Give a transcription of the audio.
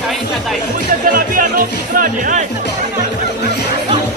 Aici dai. Uite-te la Bia nou și trage, hai!